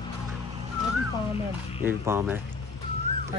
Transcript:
ये भी पाम है। ये भी पाम है।